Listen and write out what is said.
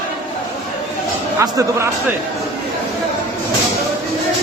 আসতে তোমরা আসতে।